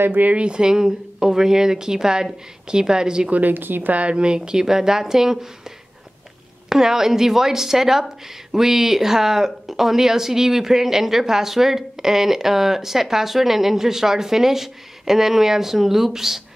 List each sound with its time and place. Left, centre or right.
0.5 s a woman's voice: right
3.3 s a woman's voice: right
4.1 s a woman's voice: right
4.4 s speech: right
6.7 s speech: centre